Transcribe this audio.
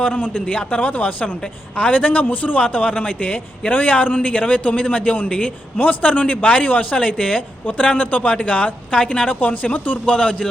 ఉంటుంది. ఆ తర్వాత వర్షాలు ఉంటాయి. ఆ విధంగా ముసురు వాతావరణం అయితే 26 నుండి 29 మధ్య ఉండి మోస్తరు నుండి భారీ వర్షాలు అయితే ఉత్తరాంధ్రతో పాటుగా కాకినాడ, కోనసీమ, తూర్పుగోదావరి జిల్లా.